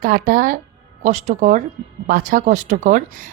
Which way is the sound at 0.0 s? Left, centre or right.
Right.